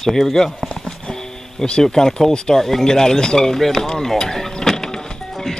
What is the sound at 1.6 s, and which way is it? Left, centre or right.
Speech, centre.